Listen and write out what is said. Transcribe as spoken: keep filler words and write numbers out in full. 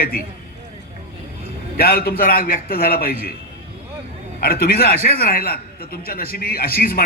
ती, त्यावेळेला तुमचा राग व्यक्त झाला पाहिजे. आणि तुम्ही जर असेच राहिलात तर तुमच्या नशिबी अशीच.